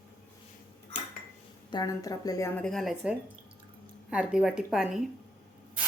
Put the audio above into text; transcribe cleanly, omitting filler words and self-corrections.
त्यानंतर आपल्याला यामध्ये घालायचं आहे अर्धी वाटी पाणी.